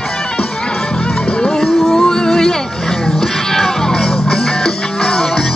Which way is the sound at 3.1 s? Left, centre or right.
Centre.